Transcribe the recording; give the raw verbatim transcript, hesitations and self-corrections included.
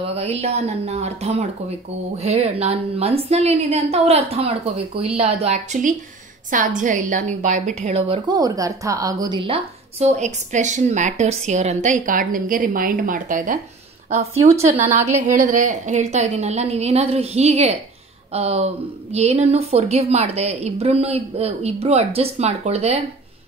ಇಲ್ಲ ನನ್ನ ಅರ್ಥ ಮಾಡ್ಕೋಬೇಕು, ಹೇ ನನ್ನ ಮನ್ಸಿನಲ್ಲಿ ಏನಿದೆ ಅಂತ ಅವ್ರು ಅರ್ಥ ಮಾಡ್ಕೋಬೇಕು. ಇಲ್ಲ, ಅದು ಆ್ಯಕ್ಚುಲಿ ಸಾಧ್ಯ ಇಲ್ಲ, ನೀವು ಬಾಯ್ಬಿಟ್ಟು ಹೇಳೋವರೆಗೂ ಅವ್ರಿಗೆ ಅರ್ಥ ಆಗೋದಿಲ್ಲ. So expression matters here ಅಂತ ಈ ಕಾರ್ಡ್ ನಿಮಗೆ ರಿಮೈಂಡ್ ಮಾಡ್ತಾ ಇದೆ. ಫ್ಯೂಚರ್ ನಾನು ಆಗಲೇ ಹೇಳಿದ್ರೆ ಹೇಳ್ತಾ ಇದ್ದೀನಲ್ಲ, ನೀವೇನಾದರೂ ಹೀಗೆ ಏನನ್ನು ಫೊರ್ಗಿವ್ ಮಾಡದೆ, ಇಬ್ಬರನ್ನು ಇಬ್ಬರು ಅಡ್ಜಸ್ಟ್ ಮಾಡ್ಕೊಳ್ದೆ.